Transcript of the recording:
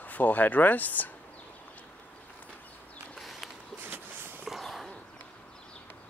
4 headrests.